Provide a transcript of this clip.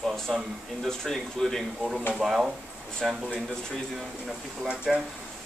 some industry, including automobile assembly industries, people like that.